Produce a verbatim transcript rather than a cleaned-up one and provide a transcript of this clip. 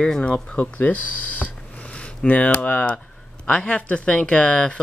And I'll poke this. Now, uh, I have to thank uh,